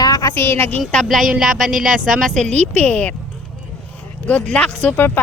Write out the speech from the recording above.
Kasi naging tabla yung laban nila sa Masilipit. Good luck, Super.